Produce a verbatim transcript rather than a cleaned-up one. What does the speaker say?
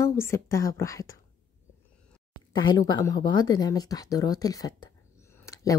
وسبتها براحتها. تعالوا بقى مع بعض نعمل تحضيرات الفتة. لو.